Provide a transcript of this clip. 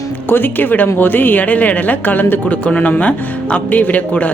கொதிக்க விடும்போது இடையில இடையில கலந்து கொடுக்கணும், நம்ம அப்படியே விடக்கூடாது.